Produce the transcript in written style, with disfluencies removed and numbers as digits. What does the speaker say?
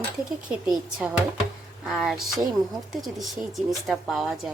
থেকে খেতে ইচ্ছা হয়, আর সেই মুহূর্তে যদি সেই জিনিসটা পাওয়া যায়।